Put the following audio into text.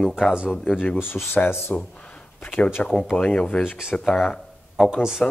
No caso, eu digo sucesso, porque eu te acompanho, eu vejo que você está alcançando.